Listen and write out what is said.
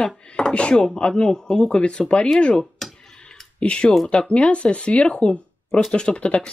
Еще одну луковицу порежу. Еще вот так мясо сверху, просто чтобы это так.